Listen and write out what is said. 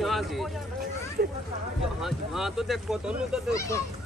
हाँ जी, हाँ तो देखो तो देखो।